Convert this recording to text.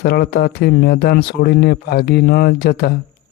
સરળતાથી મેદાન છોડીને ભાગી ન જતા.